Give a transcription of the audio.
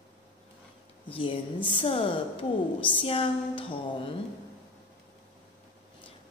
颜色不相同。